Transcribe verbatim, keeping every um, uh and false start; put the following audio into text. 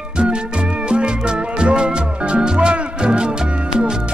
Vuelve, paloma, vuelve a tu nido.